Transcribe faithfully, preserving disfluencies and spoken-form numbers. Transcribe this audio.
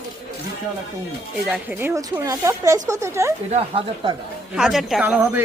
বিশাল একটা উন্না। এই দেখেন, এই হচ্ছে ওনাটা। প্রাইস কত এটার? এটা হাজার টাকা। হাজার টাকা। কালো হবে।